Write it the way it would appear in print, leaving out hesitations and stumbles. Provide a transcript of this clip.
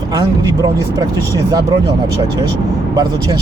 W Anglii broń jest praktycznie zabroniona przecież. Bardzo ciężko.